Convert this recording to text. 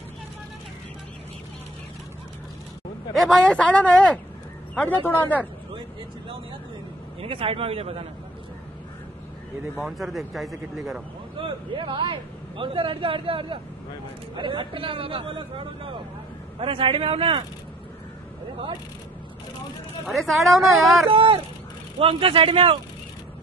ए भाई, ये साइड ना, ए हट जा थोड़ा अंदर। इनके साइड में भी बताना। ये देख बाउंसर देख, चाय से कितनी गरम। ये भाई बाउंसर हट जा हट जा हट जा। अरे हट ना बाबा। अरे साइड में आओ ना। अरे साइड आओ ना यार। वो अंकल साइड में आओ।